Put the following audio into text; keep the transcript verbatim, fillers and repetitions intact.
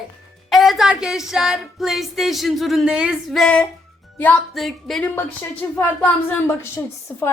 Evet arkadaşlar, PlayStation turundayız ve yaptık. Benim bakış açım farklı, Hamza'nın bakış açısı farklı.